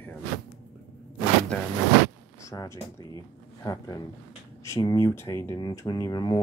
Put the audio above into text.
Him. And then, tragedy happened. She mutated into an even more